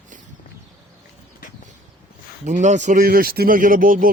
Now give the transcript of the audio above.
Bundan sonra iyileştiğime göre bol bol.